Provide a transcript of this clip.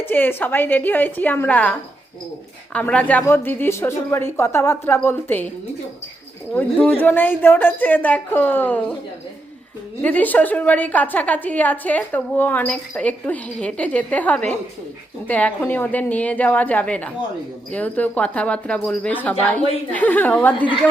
সবাই রেডি হয়েছি আমরা। আমরা যাব দিদির শ্বশুরবাড়ি কথাবার্তা বলতে। ওই দুজনেই দৌড়েছে দেখো। দিদির শ্বশুরবাড়ি কাছাকাছি আছে, তবুও অনেকটা একটু হেঁটে যেতে হবে, কিন্তু এখনই ওদের নিয়ে যাওয়া যাবে না, যেহেতু কথাবার্তা বলবে সবাই। আবার দিদিকে।